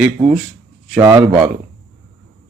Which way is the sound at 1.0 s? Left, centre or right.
Centre.